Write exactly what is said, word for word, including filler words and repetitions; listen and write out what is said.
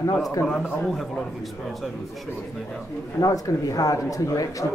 I know it's gonna, But I, I will have a lot of experience over him for sure, there's no doubt. I know it's going to be hard until you actually.